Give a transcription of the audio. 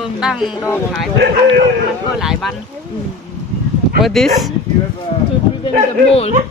ตั้งรอขายมันก็หลายวัน What this? To prevent the mold.